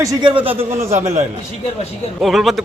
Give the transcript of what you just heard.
শিখের তাতে কোনো ঝামেলা হয় না। ওগুলোর মধ্যে।